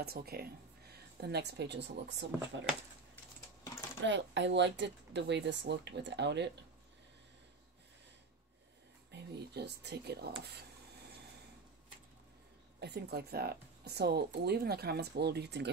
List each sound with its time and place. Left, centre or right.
0.0 s speech: right
4.0 s speech: right
9.1 s speech: right
12.8 s speech: right